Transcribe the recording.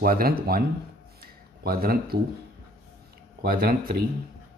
Quadrant 1, quadrant 2, quadrant 3,